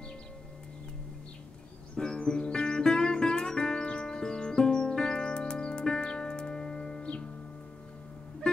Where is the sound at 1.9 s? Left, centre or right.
Centre.